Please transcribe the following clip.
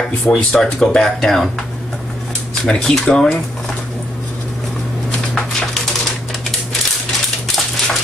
Before you start to go back down. So I'm going to keep going.